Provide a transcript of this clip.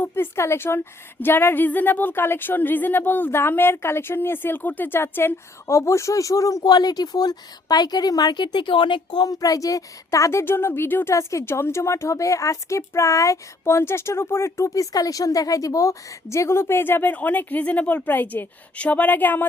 Piece collection, যারা reasonable collection, reasonable দামের collection নিয়ে সেল করতে চাচ্ছেন, অবশ্যই showroom quality full, পাইকারি মার্কেট থেকে অনেক কম প্রাইজে, তাদের জন্য ভিডিওটা আজকে জমজমাট হবে। আজকে প্রায় 50টার উপরে two piece collection দেখাই দিব, যেগুলো পেয়ে যাবেন অনেক রিজনেবল প্রাইজে। সবার আগে আমাদের।